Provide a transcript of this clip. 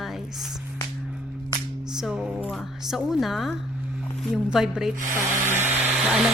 Guys. So, sa una, yung vibrate parang maalang.